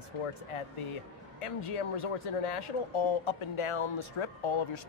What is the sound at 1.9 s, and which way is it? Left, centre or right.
Speech, left.